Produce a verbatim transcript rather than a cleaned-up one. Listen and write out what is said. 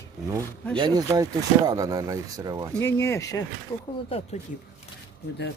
Ну, я не знаю, то ще рано, наверное, их срывать. Ні, ні, ще похолода, тоді буде.